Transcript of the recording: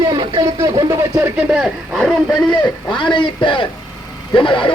மக்களுக்கு கொண்டு போய் சேர்க்கின்ற அரும் பணியை ஆணையிட்ட எமது.